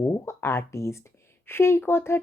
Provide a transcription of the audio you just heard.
ও artist, সেই কথা।